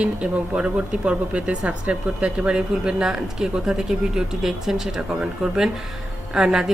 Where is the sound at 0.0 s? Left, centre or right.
Centre.